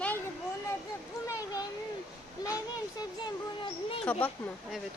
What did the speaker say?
Neydi bunun adı? Bu meyvenin, meyve mi sebze mi, bunun adı neydi? Kabak mı? Evet.